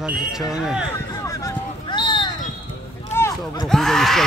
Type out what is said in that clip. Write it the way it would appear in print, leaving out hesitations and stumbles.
아산시청의 서브로 공격이 시작.